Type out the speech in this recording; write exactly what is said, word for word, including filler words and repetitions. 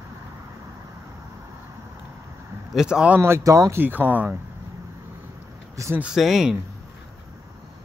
It's on like Donkey Kong. It's insane.